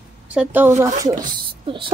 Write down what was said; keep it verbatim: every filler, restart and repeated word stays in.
Set those off to the